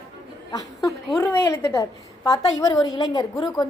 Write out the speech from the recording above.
குருவே இழுத்துட்டார். பார்த்தா இவர் ஒரு இளைஞர், குரு கொஞ்சம்.